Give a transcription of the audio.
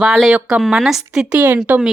వాళ్ళ యొక్క మనస్థితి ఏంటో.